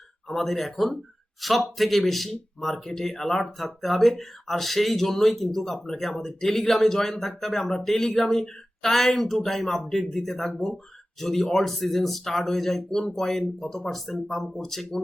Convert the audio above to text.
আমাদের এখন সব থেকে বেশি মার্কেটে অ্যালার্ট থাকতে হবে, আর সেই জন্যই কিন্তু আপনাকে আমাদের টেলিগ্রামে জয়েন থাকতে হবে। আমরা টেলিগ্রামে time to time update দিতে থাকবো। যদি alt season start হয়ে যায়, কোন কয়েন কত পার্সেন্ট পাম্প করছে, কোন